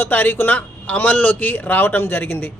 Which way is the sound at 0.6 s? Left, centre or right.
Left.